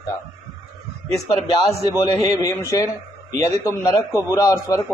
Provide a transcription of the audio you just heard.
इस पर व्यास जी बोले, हे भीमसेन, यदि तुम नरक को बुरा और स्वर्ग को